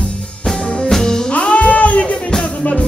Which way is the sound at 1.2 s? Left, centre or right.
Left.